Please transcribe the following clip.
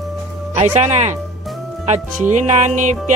ऐसा ना, अच्छी नानी।